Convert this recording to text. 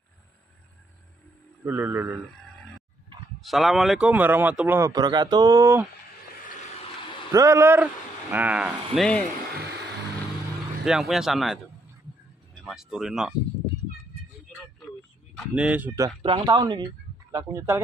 Lho. Assalamualaikum warahmatullahi wabarakatuh. Brother. Nah, ini yang punya sana itu. Ini Mas Turino. Ini sudah pirang tahun ini. Aku nyetel.